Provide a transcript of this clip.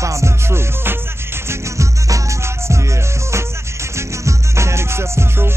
Found the truth. Yeah. Can't accept the truth.